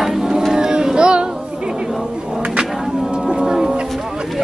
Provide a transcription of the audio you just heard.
Mundo.